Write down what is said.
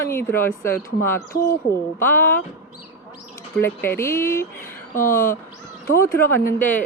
많이 들어있어요. 토마토, 호박, 블랙베리, 더 들어갔는데.